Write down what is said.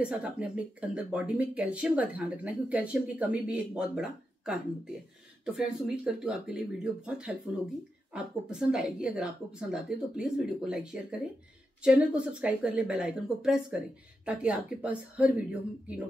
के साथ अपने अपने अंदर बॉडी में कैल्शियम का ध्यान रखना है, क्योंकि कैल्शियम की कमी भी एक बहुत बड़ा कारण होती है। तो फ्रेंड्स, उम्मीद करती हूँ आपके लिए वीडियो बहुत हेल्पफुल होगी, आपको पसंद आएगी। अगर आपको पसंद आती है तो प्लीज़ वीडियो को लाइक शेयर करें, चैनल को सब्सक्राइब कर ले, बेल आइकन को प्रेस करें ताकि आपके पास हर वीडियो की।